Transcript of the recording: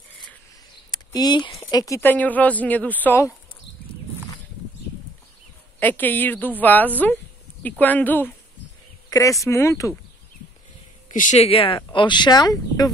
E aqui tenho Rosinha do Sol a cair do vaso. E quando cresce muito, que chega ao chão, eu